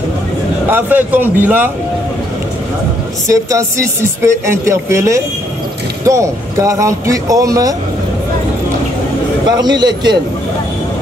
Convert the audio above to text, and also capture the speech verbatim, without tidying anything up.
Avec comme bilan soixante-seize suspects interpellés, dont quarante-huit hommes, parmi lesquels